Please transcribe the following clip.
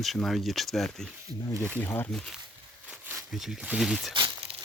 Ще навіть є четвертий. І навіть який гарний. Ви тільки подивіться.